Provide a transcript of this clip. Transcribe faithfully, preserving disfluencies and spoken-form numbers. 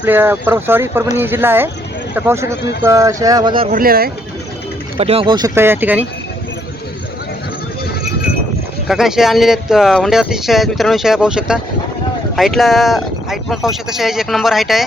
आपले पर सॉरी परभणी जिल्हा आहे. तर पाहू शकता तुम्ही, प- शेळ्या बाजार भरलेला आहे. पाठीमाग पाहू शकता या ठिकाणी काका शेळ्या आणलेल्या आहेत. अं, होंड्या जातीच्या शेळ्या आहेत मित्रांनो. शेळ्या पाहू शकता. हाईटला हाईट पण पाहू शकता शेळ्याची, एक नंबर हाईट आहे.